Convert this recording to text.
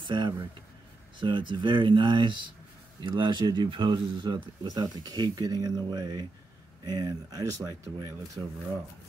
Fabric. So it's very nice. It allows you to do poses without the cape getting in the way. And I just like the way it looks overall.